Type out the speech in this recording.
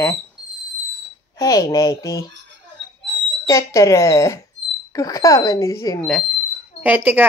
Hei neiti. Töttörö. Kuka meni sinne? Heittikö?